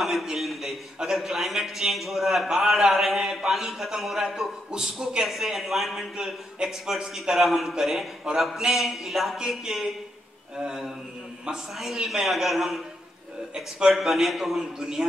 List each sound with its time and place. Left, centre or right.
0.0 s a man's voice: centre
4.6 s a man's voice: centre
6.6 s speech: centre
7.2 s a man's voice: centre